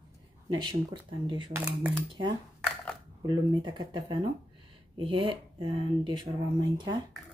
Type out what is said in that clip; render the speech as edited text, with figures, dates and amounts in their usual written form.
ነጭ ሽንኩርት 1 የሾርባ ማንኪያ፣ ሁሉም የተከተፈ ነው። ይሄ 1 የሾርባ ማንኪያ።